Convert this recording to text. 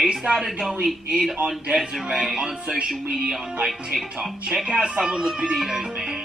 They started going in on Desiree on social media, on like TikTok. Check out some of the videos, man.